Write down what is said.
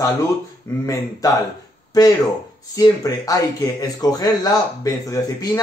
Salud mental. Pero siempre hay que escoger la benzodiazepina.